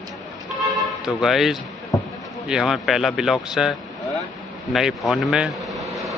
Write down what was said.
तो गाइस ये हमारा पहला ब्लॉग्स है नए फ़ोन में।